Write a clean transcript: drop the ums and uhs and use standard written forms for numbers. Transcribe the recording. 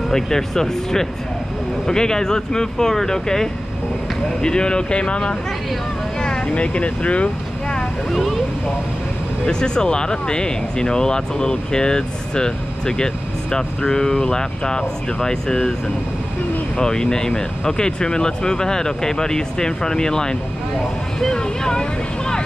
Like they're so strict. Okay guys, let's move forward, okay? You doing okay, Mama? Yeah. You making it through? Yeah. It's just a lot of things, you know, lots of little kids to get stuff through, laptops, devices, and oh, you name it. Okay, Truman, let's move ahead. Okay, buddy, you stay in front of me in line.